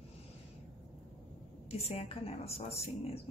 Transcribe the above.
E sem a canela, só assim mesmo.